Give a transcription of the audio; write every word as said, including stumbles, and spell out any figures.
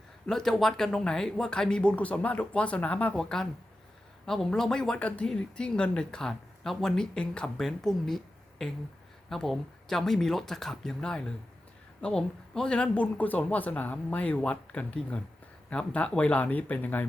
แล้วจะวัดกันตรงไหนว่าใครมีบุญกุศลมากวาสนามากกว่ากัน นะผมเราไม่วัดกันที่ที่เงินเด็ดขาดนะวันนี้เองขับเบนซ์พรุ่งนี้เองนะผมจะไม่มีรถจะขับยังได้เลย นะผมเพราะฉะนั้นบุญกุศลวาสนาไม่วัดกันที่เงินนะครับณเวลานี้เป็นยังไง